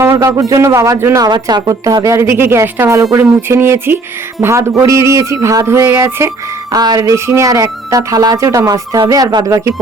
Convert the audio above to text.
আমার কাকুর জন্য, বাবার জন্য আবার চা করতে হবে। আর এদিকে গ্যাসটা ভালো করে মুছে নিয়েছি, ভাত গড়িয়ে দিয়েছি, ভাত হয়ে গেছে। আর বেসিনে আর একটা থালা আছে, ওটা মাজতে হবে। আর বাদবাকি।